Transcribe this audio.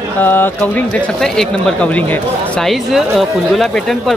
Covering देख सकते हैं, एक नंबर कवरिंग है। साइज फुलगोला पैटर्न पर।